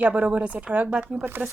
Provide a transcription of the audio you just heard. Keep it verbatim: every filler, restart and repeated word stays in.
याबरोबरच हे ठळक बातमीपत्र.